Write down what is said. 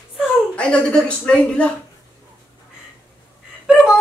Ay, nagdagang explain, Bella. Pero mao.